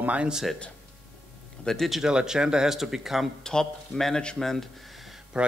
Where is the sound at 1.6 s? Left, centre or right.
Centre.